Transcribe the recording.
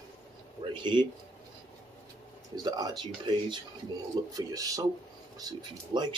Right here is the IG page. If you want to look for yourself, see if you like.